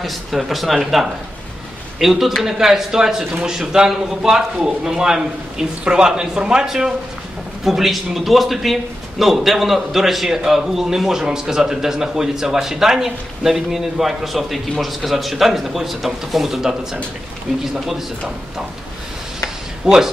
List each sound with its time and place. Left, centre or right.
0.0 s a man's voice: centre
7.6 s a man's voice: centre
19.8 s speech: centre